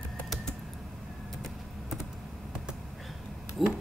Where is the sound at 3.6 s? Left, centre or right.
Centre.